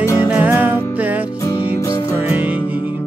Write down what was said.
Out that he was framed.